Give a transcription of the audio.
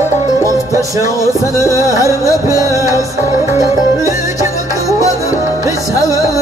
Maqtaşa seni her nefes, lekin qilmadim hech havas.